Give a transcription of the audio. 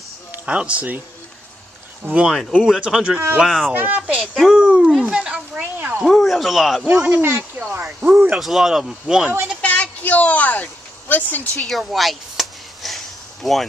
I don't see. One. Ooh, that's 100. Oh, Wow. Stop it. They're Woo. moving around. Woo, that was a lot. Go in the backyard. Woo, that was a lot of them. One. Go in the backyard. Listen to your wife. One.